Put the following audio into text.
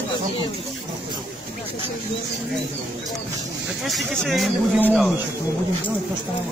Так ви ж тільки що її не будем умничать, мы будем делать то, что нам.